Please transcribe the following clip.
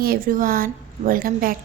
Everyone, welcome back.